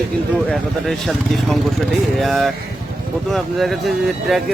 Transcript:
কিন্তু একতার সাথে যে সংঘর্ষটি, প্রথমে আপনাদের কাছে যে ট্র্যাকের।